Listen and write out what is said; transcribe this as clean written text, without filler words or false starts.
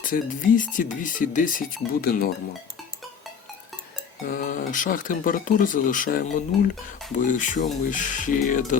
Це 200-210 буде норма. Шаг температури залишаємо 0, бо якщо ми ще